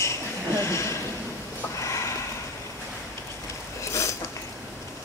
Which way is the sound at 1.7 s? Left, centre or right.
Left.